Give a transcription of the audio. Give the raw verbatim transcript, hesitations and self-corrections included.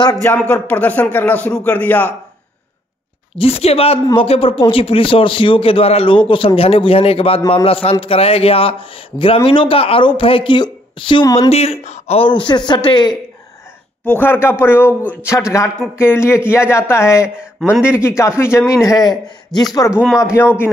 सड़क जाम कर प्रदर्शन करना शुरू कर दिया, जिसके बाद मौके पर पहुंची पुलिस और सी ओ के द्वारा लोगों को समझाने बुझाने के बाद मामला शांत कराया गया। ग्रामीणों का आरोप है कि शिव मंदिर और उसे सटे पोखर का प्रयोग छठ घाट के लिए किया जाता है। मंदिर की काफ़ी ज़मीन है जिस पर भूमाफियाओं की।